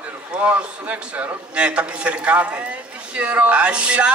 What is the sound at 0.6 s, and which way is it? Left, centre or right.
A man's voice, right.